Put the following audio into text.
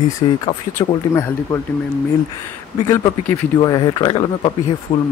से काफ़ी अच्छा क्वालिटी में, हेल्दी क्वालिटी में mail beagle puppy की वीडियो आया है। ट्राई कलर में पपी है, फुल।